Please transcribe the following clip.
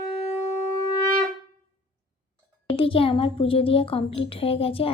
এদিকে আমার পুজো দেওয়া কমপ্লিট হয়ে গেছে।